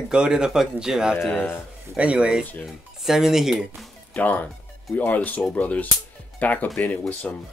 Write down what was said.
Go to the fucking gym after this. Anyways, Samuel here. Don. We are the Seoul Brothers. Back up in it with some.